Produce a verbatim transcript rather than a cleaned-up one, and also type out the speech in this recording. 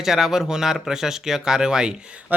कर्मचाऱ्यावर होणार प्रशासकीय कारवाई.